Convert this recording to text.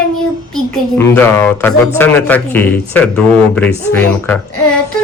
Піглін. Да, отак, оце не такий, це добрий свинка. То.